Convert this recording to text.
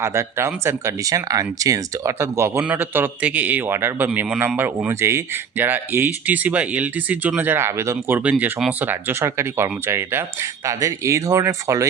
Other terms and condition unchanged. অর্থাৎ গভর্নরের তরফ থেকে এই অর্ডার বা মেমো নাম্বার অনুযায়ী যারা এইচটিসি বা এলটিসির জন্য যারা আবেদন করবেন, যে সমস্ত রাজ্য সরকারি কর্মচারীরা, তাদের এই ধরনের ফলোয়িং।